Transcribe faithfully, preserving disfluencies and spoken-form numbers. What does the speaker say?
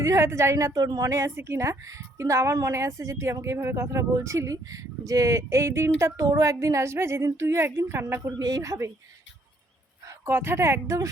হয়তো জানি না তোর মনে আছে কি না, কিন্তু আমার মনে আছে যে তুই আমাকে এইভাবে কথাটা বলছিলি যে এই দিনটা তোরও একদিন আসবে, যেদিন তুইও একদিন কান্না করবি এইভাবেই। কথাটা একদম।